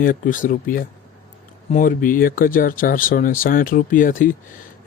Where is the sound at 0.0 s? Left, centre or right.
Left.